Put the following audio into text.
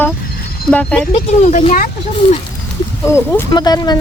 Bakit? Bitbitin mo ganyan. Tapos Oo, magaan man.